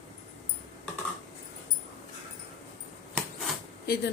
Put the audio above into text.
ಇದು.